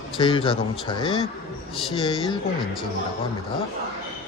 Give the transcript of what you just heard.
제일자동차의 CA10 엔진이라고 합니다.